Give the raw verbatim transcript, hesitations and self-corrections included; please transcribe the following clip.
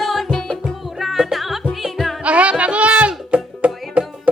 পুরানা ফিরানা। আহা পাগল।